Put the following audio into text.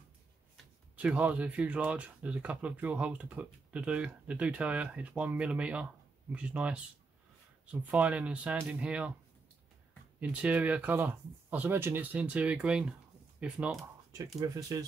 Two halves of the fuselage. There's a couple of drill holes to do. They do tell you it's 1 millimeter, which is nice. Some filing and sanding here. Interior colour. I was imagining it's the interior green. If not, check your references.